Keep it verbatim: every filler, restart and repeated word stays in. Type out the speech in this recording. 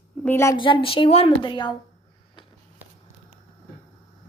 Böyle güzel bir şey var mıdır ya?